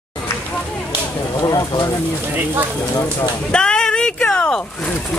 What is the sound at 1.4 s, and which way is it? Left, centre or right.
Speech, left.